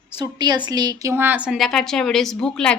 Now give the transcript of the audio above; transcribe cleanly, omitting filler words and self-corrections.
सुट्टी असली किंवा संध्याकाळच्या वेळेस भूक लागली.